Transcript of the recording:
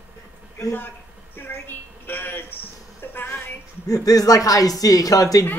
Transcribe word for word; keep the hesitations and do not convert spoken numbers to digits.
Good luck. Thanks. Bye-bye. This is like how you see accounting.